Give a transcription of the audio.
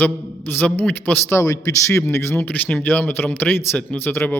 Забудь поставити підшипник з внутрішнім діаметром 30, ну це треба.